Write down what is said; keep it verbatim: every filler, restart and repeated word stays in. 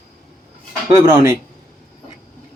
होय ब्राउनी.